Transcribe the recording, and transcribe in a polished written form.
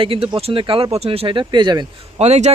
কিন্তু পছন্দের কালার, পছন্দের শাড়িটা পেয়ে যাবেন। অনেক জায়গায়।